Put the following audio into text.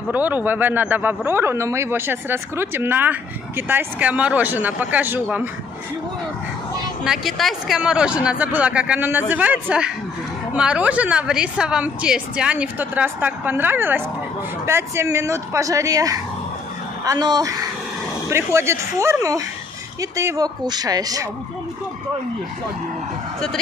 Аврору, ВВ надо в Аврору, но мы его сейчас раскрутим на китайское мороженое. Покажу вам. На китайское мороженое. Забыла, как оно называется. Мороженое в рисовом тесте. Ане в тот раз так понравилось. 5-7 минут по жаре оно приходит в форму, и ты его кушаешь. Смотри.